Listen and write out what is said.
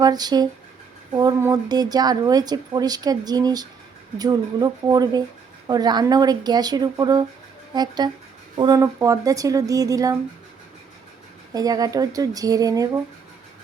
সে ওর মধ্যে যা রয়েছে পরিষ্কার জিনিস ঝুলগুলো পড়বে। ওর রান্নাঘরে গ্যাসের উপরও একটা পুরনো পর্দা ছিল, দিয়ে দিলাম। এই জায়গাটাও একটু ঝেড়ে নেব।